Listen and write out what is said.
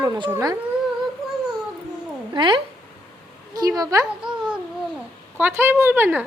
না সোনা। হ্যাঁ, কি বাবা, কথাই বলবে না।